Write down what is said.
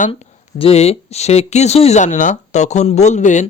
যে সে কিছুই জানে না, তখন বলবেন।